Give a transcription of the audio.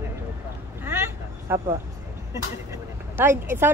Ha? Apo. Ay, so.